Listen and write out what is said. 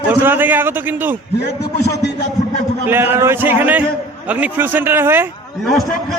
কলকাতা থেকে আগত কিন্তু প্লেয়াররা রয়েছে এখানে অগ্নিক ফিউজ সেন্টারে হয়ে।